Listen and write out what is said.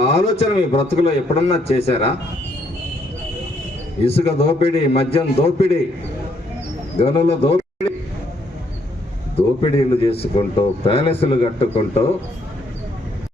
ఆలోచన మీ బ్రతుకులో ఎప్పుడన్నా చేశారా? ఇసుక దోపిడీ, మద్యం దోపిడీ, గనుల దోపిడీ, దోపిడీలు చేసుకుంటూ ప్యాలెస్లు కట్టుకుంటూ.